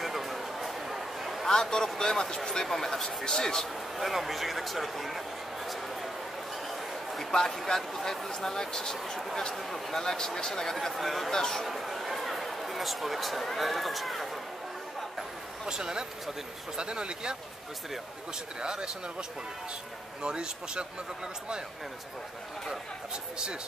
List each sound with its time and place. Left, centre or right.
0.0 s a sound: centre
1.5 s speech: left
2.6 s speech: centre
4.0 s speech: centre
7.2 s speech: centre
10.9 s speech: centre
11.3 s speech: centre
11.6 s speech: centre
15.6 s speech: right
18.6 s speech: right
20.2 s speech: right